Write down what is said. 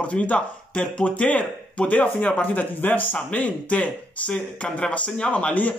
Opportunità per poteva finire la partita diversamente se Candreva segnava, ma lì